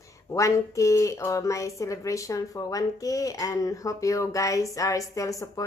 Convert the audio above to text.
1K or my celebration for 1K, and hope you guys are still supporting.